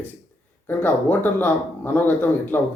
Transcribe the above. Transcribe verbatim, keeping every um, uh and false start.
కనుక ఆ ఓటర్ల మనోగతం ఎట్లా అవుతుంది?